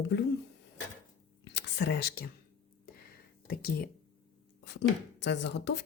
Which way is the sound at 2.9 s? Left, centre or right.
Left.